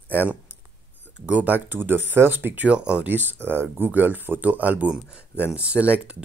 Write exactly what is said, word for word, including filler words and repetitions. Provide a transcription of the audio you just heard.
And go back to the first picture of this uh, Google Photo album. Then select.